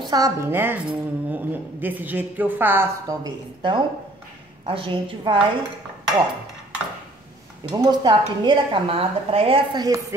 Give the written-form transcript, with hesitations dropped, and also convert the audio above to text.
Sabem, né? Desse jeito que eu faço, talvez. Então, a gente vai, olha, eu vou mostrar a primeira camada para essa receita.